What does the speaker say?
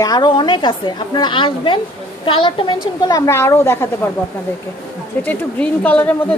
আরো অনেক আছে, আপনারা আসবেন, কালারটা মেনশন করলে আমরা আরো দেখাতে পারবো আপনাদেরকে। এটা একটু গ্রিন কালারের মধ্যে।